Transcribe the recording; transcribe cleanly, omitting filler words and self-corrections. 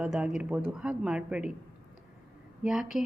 ಅದಾಗಿರ್ಬೋದು, ಹಾಗೆ ಮಾಡಬೇಡಿ. ಯಾಕೆ?